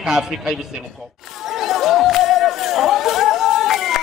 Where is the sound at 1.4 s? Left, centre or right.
Centre.